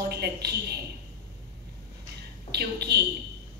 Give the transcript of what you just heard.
बहुत लकी है, क्योंकि।